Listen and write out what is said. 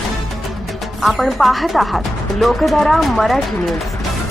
आपण पाहत आहात लोकधारा मराठी न्यूज.